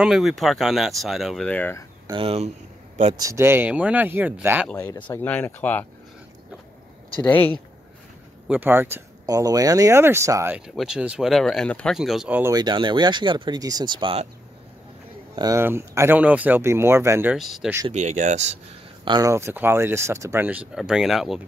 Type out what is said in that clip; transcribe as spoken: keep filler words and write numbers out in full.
Normally we park on that side over there. Um, but today, and we're not here that late, it's like nine o'clock. Today, we're parked all the way on the other side, which is whatever, and the parking goes all the way down there. We actually got a pretty decent spot. Um, I don't know if there'll be more vendors. There should be, I guess. I don't know if the quality of the stuff the vendors are bringing out will be